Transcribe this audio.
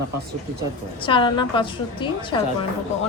5 রত্তি 4 point. 4 আনা 5 রত্তি 4 point.